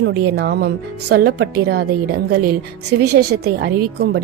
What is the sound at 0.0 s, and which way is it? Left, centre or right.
Speech, right.